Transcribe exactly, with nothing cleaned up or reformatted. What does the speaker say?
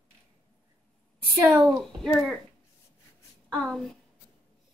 So your um.